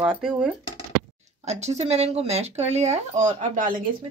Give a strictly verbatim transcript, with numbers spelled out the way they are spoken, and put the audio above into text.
आते हुए अच्छे से मैंने इनको मैश कर लिया है। और अब डालेंगे इसमें।